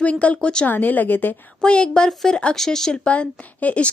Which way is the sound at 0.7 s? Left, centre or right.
Left.